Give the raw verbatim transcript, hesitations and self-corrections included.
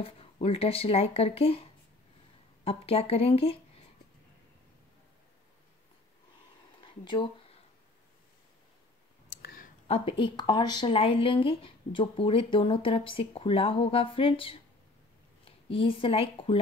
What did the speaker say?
उल्टा सिलाई करके अब क्या करेंगे, जो अब एक और सिलाई लेंगे जो पूरे दोनों तरफ से खुला होगा फ्रेंड्स। ये सिलाई खुला।